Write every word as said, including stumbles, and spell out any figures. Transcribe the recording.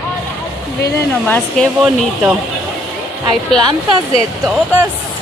Miren nomás qué bonito. Hay plantas de todas.